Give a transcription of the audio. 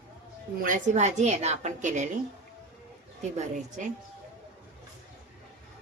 मुळ्याची भाजी आहे ना आपण केलेली, ती भरायची.